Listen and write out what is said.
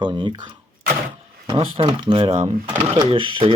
Konik. Następny ram. Tutaj jeszcze